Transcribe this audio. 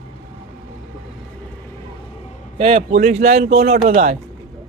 এ police line কোন auto যায়?